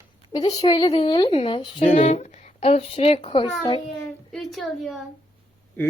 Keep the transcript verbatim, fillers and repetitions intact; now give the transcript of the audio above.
Bir de şöyle deneyelim mi? Şunu Deneyin. alıp şuraya koysak. Hayır. Üç oluyor.